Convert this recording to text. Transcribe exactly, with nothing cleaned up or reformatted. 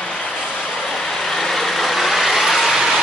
(no speech)